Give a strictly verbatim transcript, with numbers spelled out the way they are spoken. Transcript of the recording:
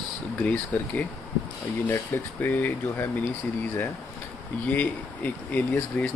Grace करके। ये Netflix पे जो है मिनी सीरीज़ है। ये एक एलियस ग्रेस।